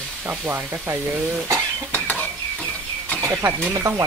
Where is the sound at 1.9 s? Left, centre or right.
Left.